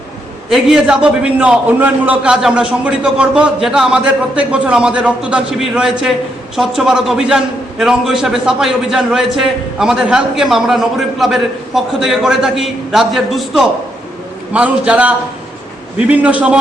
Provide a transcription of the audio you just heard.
এগিয়ে যাব, বিভিন্ন উন্নয়নমূলক কাজ আমরা সংগঠিত করব, যেটা আমাদের প্রত্যেক বছর আমাদের রক্তদান শিবির রয়েছে, স্বচ্ছ ভারত অভিযান এর অঙ্গ হিসাবে সাফাই অভিযান রয়েছে, আমাদের হেলথ ক্যাম্প আমরা নবরূপ ক্লাবের পক্ষ থেকে করে থাকি। রাজ্যের দুস্থ মানুষ যারা বিভিন্ন সময়।